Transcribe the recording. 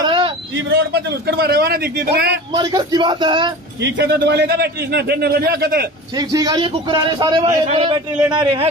ये रोड पर जुलूस कटवा रहे हो ना, दिखती तने। हमारी घर की बात है। ठीक है, तो दवा लेता बैटरी इसने, फिर न लड़िया कहते। ठीक, ठीक, आ रही है, कुकर आ रहे सारे भाई। सारे बैटरी लेना रहे हैं।